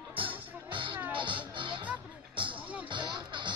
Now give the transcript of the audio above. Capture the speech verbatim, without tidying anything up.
Jednoduššie.